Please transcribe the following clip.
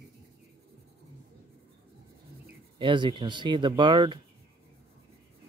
As you can see, the bird.